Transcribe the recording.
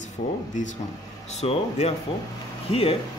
For this one. So therefore here.